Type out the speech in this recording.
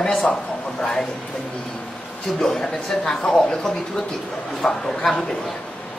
แม่สอดของคนร้ายเนี่ยมันมีเชื่อมโยงนะครับเป็นเส้นทางเข้าออกแล้วเขามีธุรกิจอยู่ฝั่งตรงข้ามหรือเป็นยังไง?